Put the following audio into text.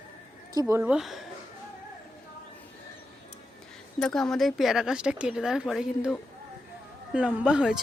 কি বলবো। দেখো আমাদের পেয়ারা গাছটা কেটে দেওয়ার পরে কিন্তু লম্বা হয়েছে।